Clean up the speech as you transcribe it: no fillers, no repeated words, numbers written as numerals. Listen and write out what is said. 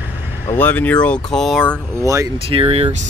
11-year-old car, light interior,